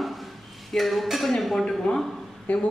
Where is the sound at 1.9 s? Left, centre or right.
Left.